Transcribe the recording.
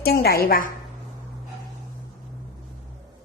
จั่งใดวะ